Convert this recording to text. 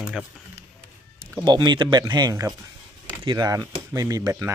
ครับ ก็บอกมีแต่แบตแห้งครับ ที่ร้านไม่มีแบตน้ำ